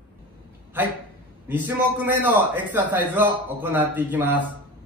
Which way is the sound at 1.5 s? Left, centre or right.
Centre.